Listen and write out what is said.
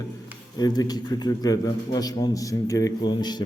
Evdeki kötülüklerden ulaşmanız için gerekli olan işlem.